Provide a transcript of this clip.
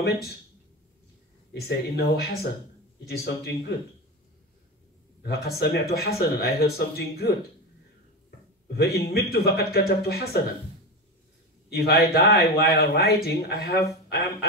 Moment, he said, "Innahu hasan." It is something good. فقد سمعت حسنا. I heard something good. فإن مت فقد كتبت حسنا. If I die while writing, I am.